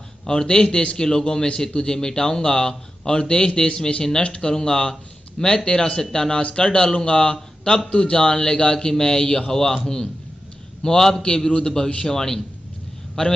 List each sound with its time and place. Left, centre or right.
0.4 s a man's voice: left
11.2 s speech: left
13.2 s speech: left